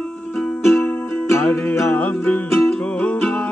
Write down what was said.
আরে আমি।